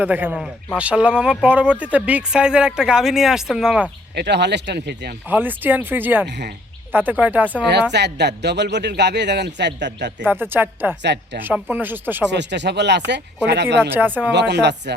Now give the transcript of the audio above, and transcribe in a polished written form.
দেখেন মামা, মাশাআল্লাহ মামা, পরবর্তীতে বিগ সাইজের একটা গাভী নিয়ে আসছেন মামা। এটা হলস্টাইন ফ্রিজিয়ান। Holstein Friesian. হ্যাঁ। তাতে কয়টা আছে মামা? চার দাঁত, ডবল বডির গাভী দেখেন, চার দাঁত দাঁতে। দাঁতে চারটা। চারটা। সম্পূর্ণ সুস্থ সবল। সুস্থ সবল আছে। কোলে কি বাচ্চা আছে মামা? বকন বাচ্চা।